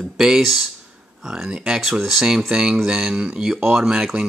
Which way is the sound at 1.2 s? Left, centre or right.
Centre.